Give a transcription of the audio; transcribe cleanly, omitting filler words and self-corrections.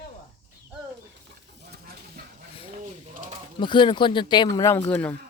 เมื่อคืนคนจนเต็มเนาะเมื่อคืนน่ะ